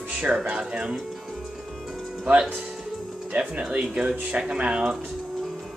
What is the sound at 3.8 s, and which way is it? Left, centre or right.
Speech, centre.